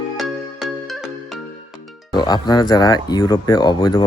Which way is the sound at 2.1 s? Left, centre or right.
Centre.